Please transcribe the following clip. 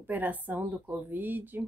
Recuperação do Covid.